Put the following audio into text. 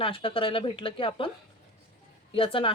नाश्ता करायला भेटलं की आपण याचा.